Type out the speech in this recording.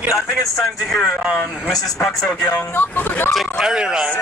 I think it's time to hear Mrs. Park Seo-kyung sing Arirang.